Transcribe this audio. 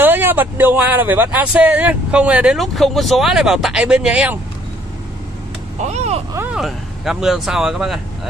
Nhớ nhá, bật điều hòa là phải bật AC nhé, không là đến lúc không có gió lại bảo tại bên nhà em. Gặp mưa sao rồi các bác ạ.